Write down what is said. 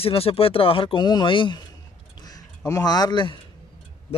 Si no se puede trabajar con uno ahí. Vamos a darle.